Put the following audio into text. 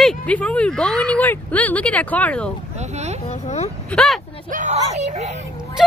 Hey, before we go anywhere, look at that car though. Ah!